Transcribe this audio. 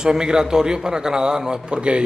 Eso es migratorio para Canadá, no es porque